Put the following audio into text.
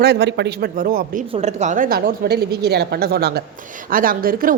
இந்த மாதிரி பனிஷ்மெண்ட் வரும் அப்படின்னு சொல்கிறதுக்காக தான் இந்த அனௌன்ஸ்மெண்ட்டே லிவிங் ஏரியாவில் பண்ண சொன்னாங்க. அது அங்கே இருக்கிற.